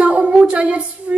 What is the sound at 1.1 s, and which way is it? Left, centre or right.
Music, right.